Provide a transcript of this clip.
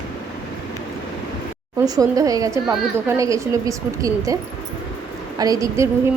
এখন সন্ধে হয়ে গেছে, বাবু দোকানে গেছিলো বিস্কুট কিনতে। আর এই দিক দিয়ে রুহি।